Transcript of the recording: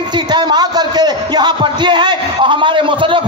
Time आ करके यहाँ पर दिए हैं और हमारे मुशर्रफ।